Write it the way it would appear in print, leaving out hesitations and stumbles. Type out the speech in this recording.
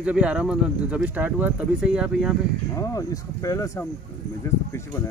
जब आराम जब स्टार्ट हुआ तभी से ही आप यहाँ पे? हाँ, इसको पहले से हम मुझे तो पीछे बनाया।